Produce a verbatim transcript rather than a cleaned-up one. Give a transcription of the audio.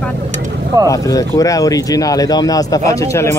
patruzeci. Curea originale, doamna asta face cele mai